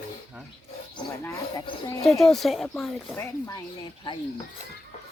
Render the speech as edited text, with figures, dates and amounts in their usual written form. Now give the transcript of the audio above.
ฮะ ว่านะแต่ เจ้าโตแสบมาเลยจ้ะ แป้งใหม่ในไผ่